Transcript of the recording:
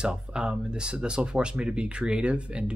And this will force me to be creative and do